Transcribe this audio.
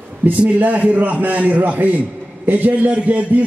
Bismillahirrahmanirrahim. Eceller geldiği